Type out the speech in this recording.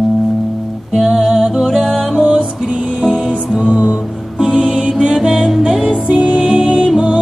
Te adoramos, Cristo, y te bendecimos.